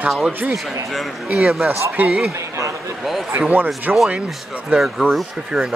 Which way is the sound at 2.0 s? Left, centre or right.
Right.